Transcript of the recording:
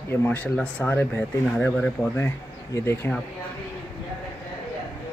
ये माशाल्लाह सारे बेहतरीन हरे भरे पौधे हैं, ये देखें आप।